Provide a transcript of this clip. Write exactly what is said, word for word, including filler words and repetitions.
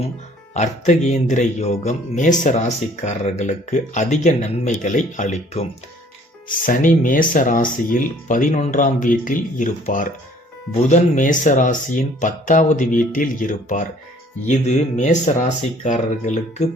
அர்த்தகேந்திர யோகம் மேச ராசிக்காரர்களுக்கு அதிக நன்மைகளை அளிக்கும். சனி மேச ராசியில் பதினொன்றாம் வீட்டில் இருப்பார். புதன் மேச ராசியின் பத்தாவது வீட்டில் இருப்பார். இது மேச ராசிக்காரர்களுக்கு.